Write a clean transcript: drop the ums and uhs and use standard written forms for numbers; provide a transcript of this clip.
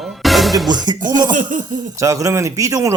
아니 근데 뭐 이 꼬마가. 자, 그러면 이 B동으로.